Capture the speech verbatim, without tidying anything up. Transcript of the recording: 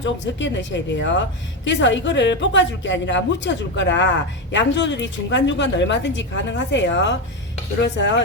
좀 적게 넣으셔야 돼요. 그래서 이거를 볶아줄 게 아니라 무쳐줄 거라 양 조절이 중간중간 얼마든지 가능하세요. 그래서.